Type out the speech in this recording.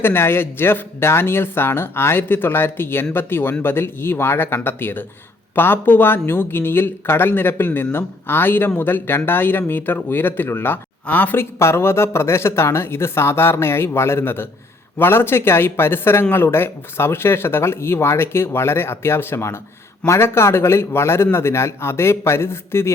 ായ Jeff Daniels ആണ് 1989 ഈ വാഴ കണ്ടെത്തിയത്. പാപ്പുവ ന്യൂ ഗിനിയിൽ കടൽ നിരപ്പിൽ നിന്നും 1000 മുതൽ 2000 മീറ്റർ ഉയരത്തിലുള്ള ആഫ്രിക് പർവ്വത പ്രദേശത്താണ് ഇത് സാധാരണയായി വളരുന്നത്. വളർച്ചയ്ക്കായി പരിസരങ്ങളുടെ സവിശേഷതകൾ ഈ വാഴയ്ക്ക് വളരെ അത്യാവശ്യമാണ്. മഴക്കാടുകളിൽ വളരുന്നതിനാൽ അതേ പരിസ്ഥിതി.